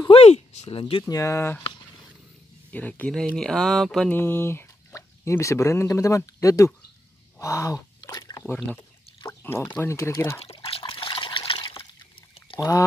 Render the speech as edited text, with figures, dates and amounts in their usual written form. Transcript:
Wih, selanjutnya kira-kira ini apa nih? Ini bisa berenang teman-teman. Lihat tuh. Wow, warna apa nih kira-kira? Wow.